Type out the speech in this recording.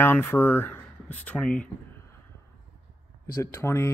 Down for, it's 20, is it 20?